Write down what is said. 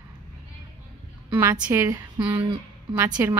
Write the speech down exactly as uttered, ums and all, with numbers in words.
মাছের মাছের।